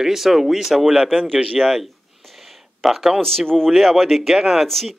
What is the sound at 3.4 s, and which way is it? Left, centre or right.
Speech, centre.